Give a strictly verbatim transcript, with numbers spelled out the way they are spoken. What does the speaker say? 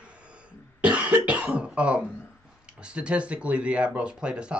um, statistically, the Admirals played us out.